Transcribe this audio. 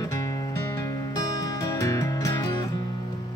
(no speech)